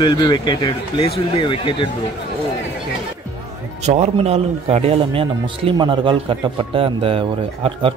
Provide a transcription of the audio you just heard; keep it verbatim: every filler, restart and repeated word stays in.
Will be vacated. Place will be vacated, bro. Oh, okay. சார்மினாருக்கு அடையாளமே அந்த முஸ்லீம் மன்னர்களால் கட்டப்பட்ட அந்த ஒரு.